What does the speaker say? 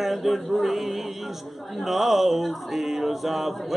Breeze, no fields of.